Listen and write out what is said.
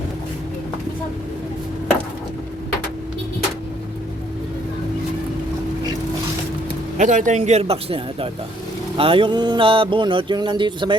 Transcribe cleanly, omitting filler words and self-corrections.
Ito yung gearbox niya. Ito. Yung nabunot, yung nandito sa may